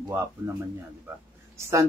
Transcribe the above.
Gwapo naman niya, di ba? Stand.